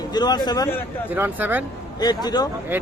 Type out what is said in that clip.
017 017 80।